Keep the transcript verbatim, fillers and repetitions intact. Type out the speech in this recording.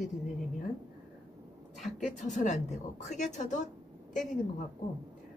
들으려면 작게 쳐서는 안 되고 크게 쳐도 때리는 것 같고.